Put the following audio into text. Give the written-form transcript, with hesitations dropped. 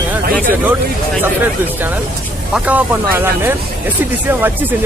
Subscribe to channel. பக்காவா பண்ணுவோம் எல்லாமே. எஸ்சிடிசியை வச்சு செஞ்சு.